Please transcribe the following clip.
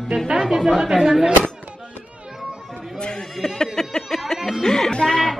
¿Verdad? Ya se lo.